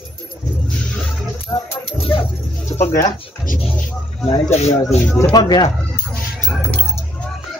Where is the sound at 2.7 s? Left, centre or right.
Left.